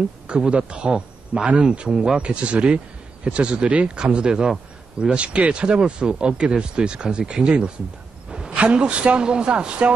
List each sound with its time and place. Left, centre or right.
0.5 s a man's voice: right
8.3 s a sound: centre
8.5 s speech: right